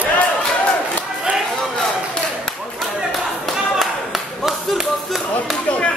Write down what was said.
Bastır bastır. Bastır.